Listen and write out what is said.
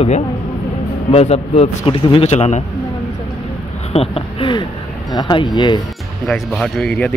हो गया बस, अब तो स्कूटी तुम्ही को चलाना है। हाँ ये गाइस बाहर जो एरिया।